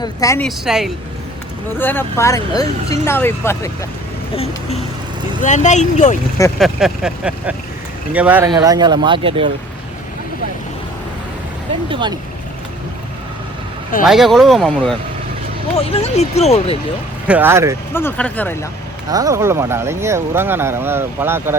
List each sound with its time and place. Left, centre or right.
0.0 s speech: centre
0.4 s speech: centre
5.4 s speech: left
6.6 s speech: centre
11.9 s speech: centre
14.0 s speech: centre
15.9 s speech: left
17.2 s speech: centre
17.9 s speech: centre
19.1 s speech: centre